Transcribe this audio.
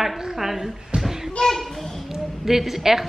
Gaan. Dit is echt